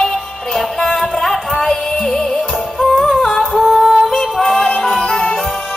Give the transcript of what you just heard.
เปรียบนาพระไทย พ่อภูมิพล